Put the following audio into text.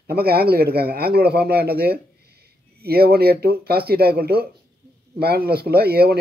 நமக்கு ஆங்கிள் கேட்டிருக்காங்க. ஆங்கிளோட ஃபார்முலா என்னது? A1 A2 cos theta equal to மேலே ஸ்கூலில் A1.